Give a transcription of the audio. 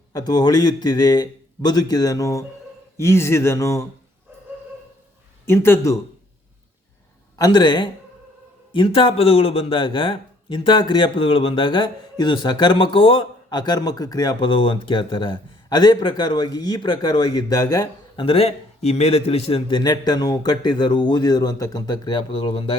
ಅಥವಾ ಹೊಳೆಯುತ್ತಿದೆ, ಬದುಕಿದನು, ಈಸಿದನು, ಇಂಥದ್ದು. ಅಂದರೆ ಇಂಥ ಪದಗಳು ಬಂದಾಗ, ಇಂಥ ಕ್ರಿಯಾಪದಗಳು ಬಂದಾಗ ಇದು ಸಕರ್ಮಕವೋ ಅಕರ್ಮಕ ಕ್ರಿಯಾಪದವೋ ಅಂತ ಕೇಳ್ತಾರೆ. ಅದೇ ಪ್ರಕಾರವಾಗಿ ಈ ಪ್ರಕಾರವಾಗಿ ಇದ್ದಾಗ, ಅಂದರೆ ಈ ಮೇಲೆ ತಿಳಿಸಿದಂತೆ ನೆಟ್ಟನು, ಕಟ್ಟಿದರು, ಊದಿದರು ಅಂತಕ್ಕಂಥ ಕ್ರಿಯಾಪದಗಳು ಬಂದಾಗ.